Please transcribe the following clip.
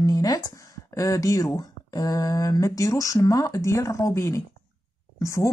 القنينات ديروه، ما ديروش الماء ديال الروبيني، مفهوم؟